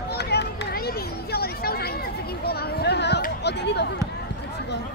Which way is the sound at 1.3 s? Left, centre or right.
Left.